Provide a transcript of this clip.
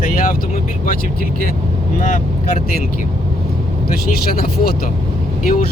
Я автомобіль бачив тільки на картинки, точніше на фото. І вже